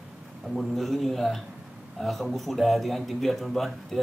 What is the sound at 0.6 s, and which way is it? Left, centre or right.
A man's voice, centre.